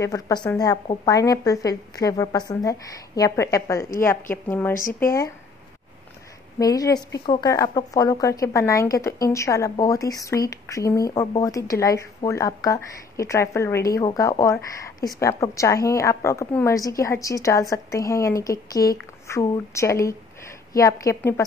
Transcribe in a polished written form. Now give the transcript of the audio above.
Flavour पसंद है आपको, पाइनएप्पल फ्लेवर पसंद है या फिर एप्पल, ये आपकी अपनी मर्ज़ी पे है। मेरी रेसिपी को अगर आप लोग फॉलो करके बनाएंगे तो इंशाल्लाह बहुत ही स्वीट, क्रीमी और बहुत ही डिलाइटफुल आपका ये ट्राइफल रेडी होगा। और इसमें आप लोग चाहें, आप लोग अपनी मर्ज़ी की हर चीज़ डाल सकते हैं, यानी कि cake, fruit, jelly, ये आपकी अपनी।